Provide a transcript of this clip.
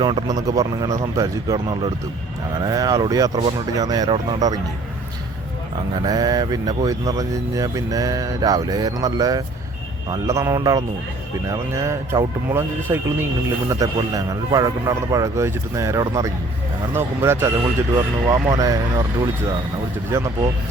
Kilometre എന്നൊക്കെ പറഞ്ഞ് ഇങ്ങനെ സംസാരിച്ച് നിൽക്കുകയാണ് ആളുടെ അടുത്ത്. അങ്ങനെ ആളോട് യാത്ര പറഞ്ഞിട്ട് ഞാൻ നേരെ അവിടെ നിന്ന് ഇറങ്ങി. അങ്ങനെ പിന്നെ പോയെന്ന് പറഞ്ഞു കഴിഞ്ഞാൽ പിന്നെ രാവിലെ കാരണം നല്ല നല്ല തണവുണ്ടായിരുന്നു. പിന്നെ പറഞ്ഞാൽ ചവിട്ടുമ്പോഴും സൈക്കിൾ നീങ്ങുന്നില്ല മുന്നത്തെ പോലെ തന്നെ. അങ്ങനെ ഒരു പഴക്കം ഉണ്ടായിരുന്നു. പഴക്കം കഴിച്ചിട്ട് നേരെ അവിടെ നിന്ന് ഇറങ്ങി. അങ്ങനെ നോക്കുമ്പോൾ അച്ചാച്ചൻ വിളിച്ചിട്ട് പറഞ്ഞു, വാ മോനെ എന്ന് പറഞ്ഞിട്ട് വിളിച്ചതാണ്. അങ്ങനെ വിളിച്ചിട്ട് ചെന്നപ്പോൾ